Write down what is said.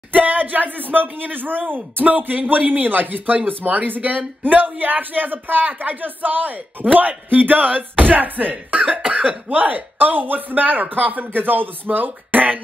Dad, Jackson's smoking in his room. Smoking? What do you mean, like he's playing with Smarties again? No, he actually has a pack. I just saw it. What? He does? Jackson! What? Oh, what's the matter? Coughing because all the smoke? Can't